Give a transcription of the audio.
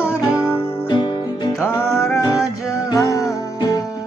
Tara jelas.